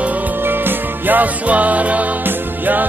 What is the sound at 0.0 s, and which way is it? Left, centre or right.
Music, right.